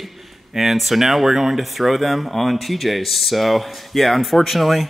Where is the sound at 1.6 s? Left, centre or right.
Centre.